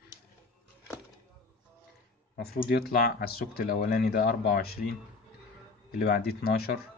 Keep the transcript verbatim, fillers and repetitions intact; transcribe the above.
المفروض يطلع على ال socket الأولاني ده أربعة وعشرين، اللي بعديه اتناشر.